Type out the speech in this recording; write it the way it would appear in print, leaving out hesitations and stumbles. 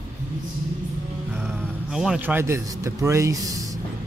I want to try this, the braised.